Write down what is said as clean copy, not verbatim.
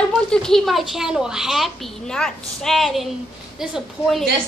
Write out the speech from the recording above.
I want to keep my channel happy, not sad and disappointed.